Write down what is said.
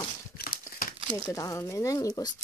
네, 그 다음에는 이거.